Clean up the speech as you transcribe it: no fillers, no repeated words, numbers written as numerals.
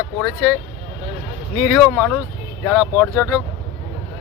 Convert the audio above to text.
করেছে নিরীহ মানুষ যারা পর্যটক।